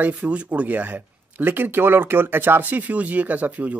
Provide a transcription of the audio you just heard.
ये फ्यूज उड़ गया है। लेकिन केवल और केवल HRC fuse ही एक ऐसा फ्यूज।